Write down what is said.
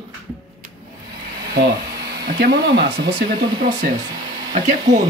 Ó, aqui é mão na massa, você vê todo o processo. Aqui é couro.